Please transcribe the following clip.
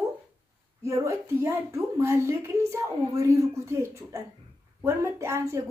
Yeroo itti yaaddu maallaqni isaa over rukutee jechuudhaan. Walumatti aansee.